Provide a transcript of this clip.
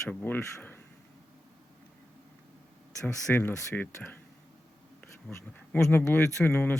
Більше. Це сильно світе. Тобто можна було і цю, але воно.